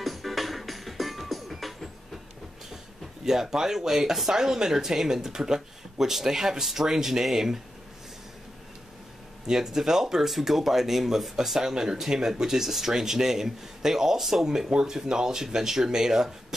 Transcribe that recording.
Yeah, by the way, Asylum Entertainment, which they have a strange name. Yeah, the developers who go by the name of Asylum Entertainment, which is a strange name, they also worked with Knowledge Adventure and made a